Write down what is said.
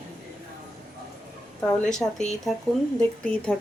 তাহলে সাথেই থাকুন, দেখতেই থাকুন।